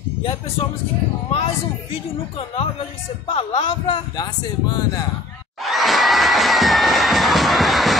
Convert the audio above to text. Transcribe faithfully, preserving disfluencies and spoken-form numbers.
E aí, pessoal, vamos aqui com mais um vídeo no canal e hoje vai ser Palavra da Semana.